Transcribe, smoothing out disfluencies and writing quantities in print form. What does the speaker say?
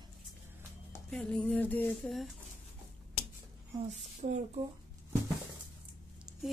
पहले इधर देते हैं ऑस्कर को।